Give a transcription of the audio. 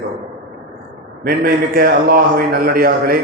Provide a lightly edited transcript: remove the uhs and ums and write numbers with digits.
மேன்மை மிக்க அல்லாஹுவின் நல்லடியார்களே.